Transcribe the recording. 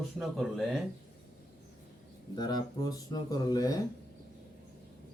প্রশ্ন করলে।